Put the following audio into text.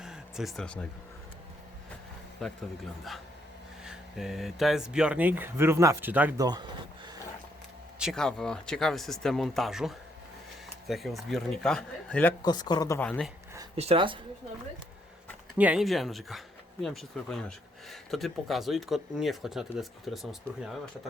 Coś strasznego. Tak to wygląda. To jest zbiornik wyrównawczy, tak? Ciekawy system montażu takiego zbiornika. Lekko skorodowany. Jeszcze raz? Już nożyk? Nie, nie wziąłem nożyka. Wziąłem wszystko, tylko nie nożyk. To ty pokazuj, tylko nie wchodź na te deski, które są spróchniałe. Masz.